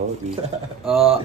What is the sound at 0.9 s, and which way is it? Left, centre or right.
Speech, centre.